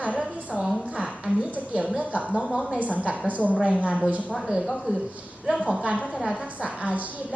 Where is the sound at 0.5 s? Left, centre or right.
Centre.